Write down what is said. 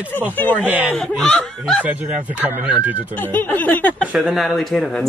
Beforehand. He said you're gonna have to come in here and teach it to me. Show the Natalie Tato heads.